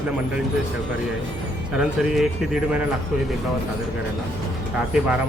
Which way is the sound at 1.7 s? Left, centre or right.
Centre.